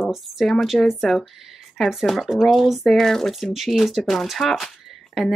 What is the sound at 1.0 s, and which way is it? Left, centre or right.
Speech, centre.